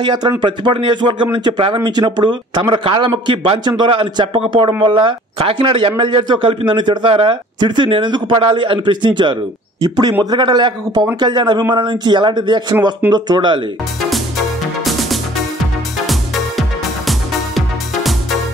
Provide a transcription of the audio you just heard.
యాత్రను ప్రత్తిపాడు నియోజకవర్గం నుంచి ప్రారంభించినప్పుడు తమరు కాళ్ల మొక్కి బాంచం దొర అని చెప్పకపోవడం వల్ల కాకినాడ ఎమ్మెల్యేతో కలిపి నన్ను తిడతారా, తిడితే నేనెందుకు పడాలి అని ప్రశ్నించారు. ఇప్పుడు ఈ ముద్రగడ లేఖకు పవన్ కళ్యాణ్ అభిమానుల నుంచి ఎలాంటి రియాక్షన్ వస్తుందో చూడాలి.